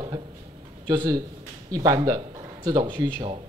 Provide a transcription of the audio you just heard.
就是一般的这种需求。